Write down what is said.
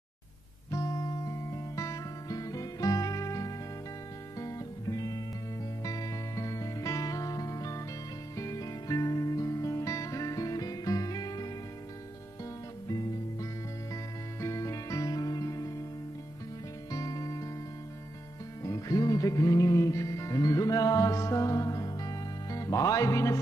Un cântec nu-i nimic în lumea asta, mai bine.